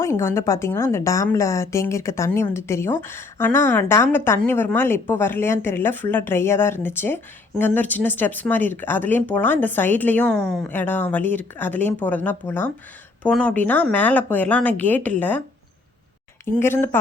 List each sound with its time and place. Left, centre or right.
0.0 s speech: centre
16.6 s speech: centre